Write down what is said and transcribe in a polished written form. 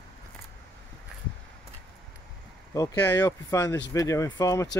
Okay, I hope you find this video informative.